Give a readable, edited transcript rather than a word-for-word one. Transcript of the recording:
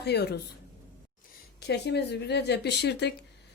Bırakıyoruz. Kekimizi güzelce pişirdik.